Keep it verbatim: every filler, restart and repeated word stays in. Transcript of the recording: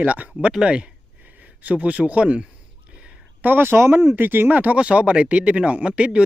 ละเบิดเลย สู่ผู้สู่คนธกสมันที่จริงมาธกสบ่ได้ติดเด้พี่น้องมันติดอยู่.